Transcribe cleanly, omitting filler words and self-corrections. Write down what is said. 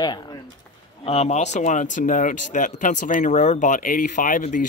I also wanted to note that the Pennsylvania Railroad bought 85 of these